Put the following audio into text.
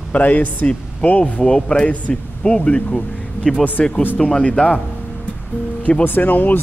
Para esse povo ou para esse público que você costuma lidar, que você não